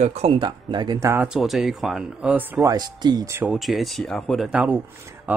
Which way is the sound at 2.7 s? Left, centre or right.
Right.